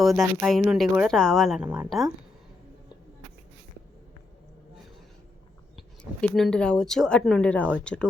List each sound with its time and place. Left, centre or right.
0.0 s speech: centre
5.7 s speech: centre